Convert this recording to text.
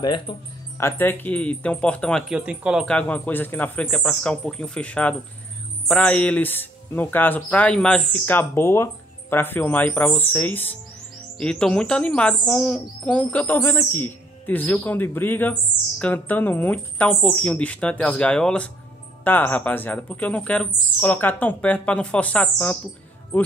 Aberto. Até que tem um portão aqui, eu tenho que colocar alguma coisa aqui na frente que é para ficar um pouquinho fechado para eles, no caso, para a imagem ficar boa, para filmar aí para vocês. E tô muito animado com o que eu tô vendo aqui. Tiziu Cão de Briga, cantando muito, tá um pouquinho distante as gaiolas. Tá, rapaziada, porque eu não quero colocar tão perto para não forçar tanto os